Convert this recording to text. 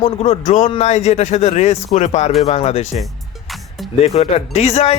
এমন কোনো ড্রোন নাই যে এটার সাথে রেস করে পারবে বাংলাদেশে। দেখুন, এটা ডিজাইন।